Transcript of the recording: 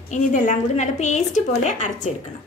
ഇനി ഇതെല്ലാം കൂടി നല്ല പേസ്റ്റ് പോലെ അരച്ചെടുക്കണം.